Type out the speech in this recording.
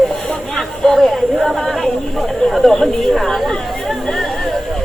บ่แบกเรือมา ดอกมันดีค่ะ